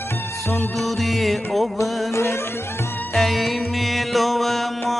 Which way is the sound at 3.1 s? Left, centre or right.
Centre.